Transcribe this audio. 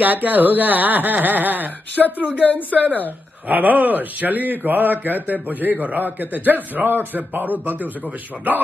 क्या क्या होगा? शत्रुघ्न सेना। खामोश, चली को आग कहते, बुझी को राख कहते, जिस राख से बारूद बनती उसे को विश्वनाथ।